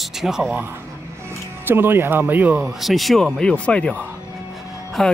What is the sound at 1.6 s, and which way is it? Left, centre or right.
Speech, right.